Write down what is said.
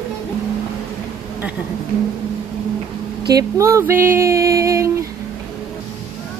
Keep moving!